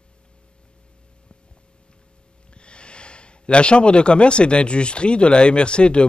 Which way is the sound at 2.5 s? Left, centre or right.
Left.